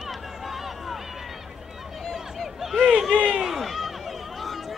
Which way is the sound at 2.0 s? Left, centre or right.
Centre.